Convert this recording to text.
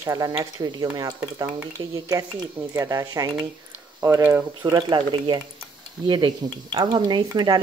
इंशाल्लाह next video में आपको बताऊंगी कि ये कैसी इतनी ज़्यादा शाइनी और खूबसूरत लग रही है। ये देखें जी, अब हमने इसमें डाले।